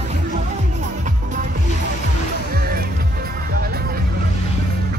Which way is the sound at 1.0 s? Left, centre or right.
Right.